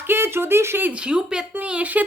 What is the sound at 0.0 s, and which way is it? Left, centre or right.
Speech, right.